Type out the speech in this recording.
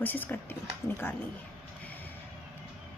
कोशिश करती हूँ निकालने की।